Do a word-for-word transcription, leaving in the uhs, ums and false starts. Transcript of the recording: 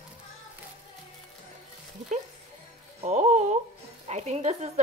Oh, I think this is the